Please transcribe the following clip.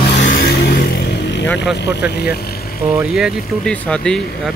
यहाँ ट्रांसपोर्ट चल रही है। और ये है जी टूटी सादी।